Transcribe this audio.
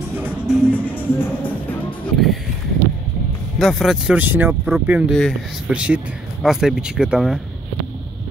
Da, fraților, și ne apropiem de sfârșit. Asta e bicicleta mea.